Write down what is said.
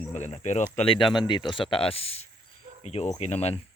Maganda. Pero actually naman dito sa taas, medyo okay naman.